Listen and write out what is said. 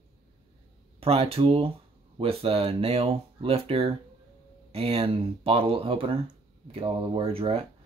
Pry tool with a nail lifter and bottle opener. Get all the words right.